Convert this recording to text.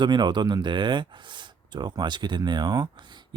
점이나 얻었는데 조금 아쉽게 됐네요.